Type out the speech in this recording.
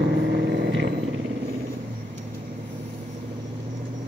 (no speech)